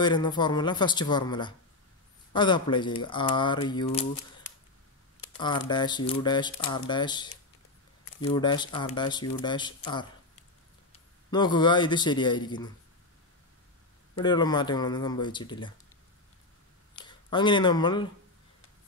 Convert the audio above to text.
വരുന്ന formula first formula, അത് apply ചെയ്യുക. R U R dash U dash R dash U dash R dash U dash R. നോക്കുക, ഇത് ശരിയായിരിക്കുന്നു. ഇവിടെയുള്ള മാറ്റങ്ങളൊന്നും സംഭവിച്ചിട്ടില്ല. അങ്ങനെ നമ്മൾ